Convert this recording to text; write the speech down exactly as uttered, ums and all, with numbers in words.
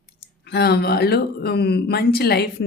వాళ్ళు మంచి లైఫ్.